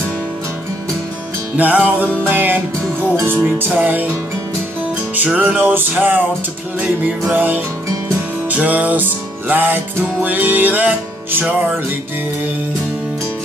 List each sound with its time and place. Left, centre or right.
1.6 s music: centre
5.1 s music: centre